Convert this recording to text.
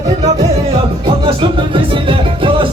Haberi yok. Anlaştım birisiyle.